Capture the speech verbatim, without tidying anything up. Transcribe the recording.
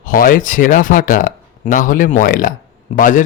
হয় ছেঁড়া ফাটা, না হলে ময়লা। বাজারে।